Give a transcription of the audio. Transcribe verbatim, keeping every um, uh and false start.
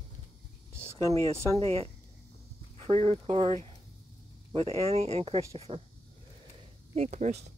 It's gonna be a Sunday pre-record with Annie and Christopher. Hey, Chris.